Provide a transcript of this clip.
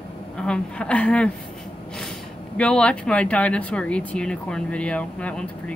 Go watch my Dinosaur Eats Unicorn video. That one's pretty